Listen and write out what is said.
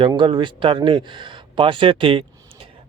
જંગલ વિસ્તારની પાસેથી.